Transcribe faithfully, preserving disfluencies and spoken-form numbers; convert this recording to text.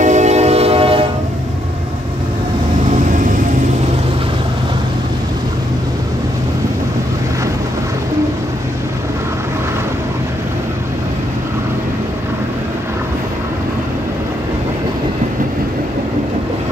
(no speech)